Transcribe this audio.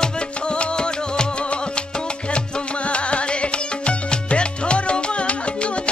وڇوڙو مون کي ٿو ماري، ويٺو روئان.